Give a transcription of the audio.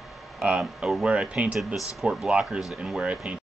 or where I painted the support blockers and where I painted.